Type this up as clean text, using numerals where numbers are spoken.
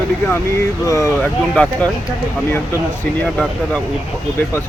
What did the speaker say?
এদিকে আমি একজন ডাক্তার, আমি একজন সিনিয়র ডাক্তার, ওদের পাশে।